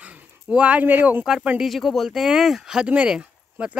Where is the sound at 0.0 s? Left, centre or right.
Centre.